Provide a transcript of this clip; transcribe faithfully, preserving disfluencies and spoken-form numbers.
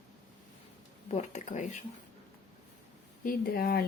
Бортик вийшов. Ідеально.